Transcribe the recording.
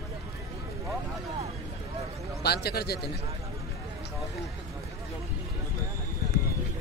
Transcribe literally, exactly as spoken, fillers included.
पाँच एकड़ जेतै ने।